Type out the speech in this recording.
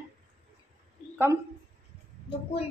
Come.